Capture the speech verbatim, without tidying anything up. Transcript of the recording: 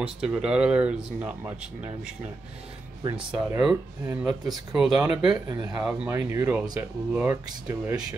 Most of it out of there. There's not much in there. I'm just gonna rinse that out and let this cool down a bit and then have my noodles. It looks delicious.